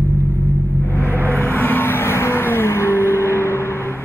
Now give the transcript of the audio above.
(no speech)